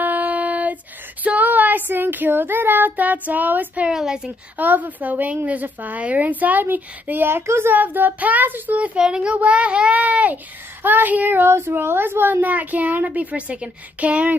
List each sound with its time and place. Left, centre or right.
0.0 s a sound: right
1.2 s child singing: right
3.9 s a woman's voice: centre
4.6 s a woman's voice: right
7.7 s a woman's voice: right
8.9 s a woman's voice: centre